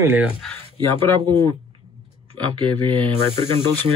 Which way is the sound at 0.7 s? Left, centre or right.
Centre.